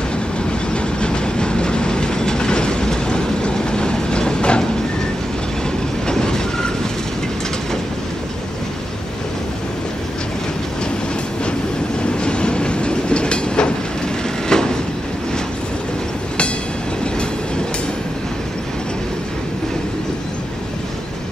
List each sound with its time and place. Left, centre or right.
0.7 s train: left
6.0 s train: left
12.2 s train: left
14.5 s train: left